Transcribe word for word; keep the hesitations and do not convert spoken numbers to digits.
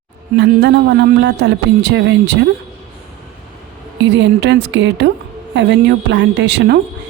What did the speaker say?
నందనవనంలా తలపించే వెంచర్ ఇది. Entrance gate, avenue plantation.